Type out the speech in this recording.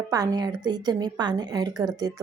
पाणी ॲड, तर इथे मी पाणी ॲड करते. तर.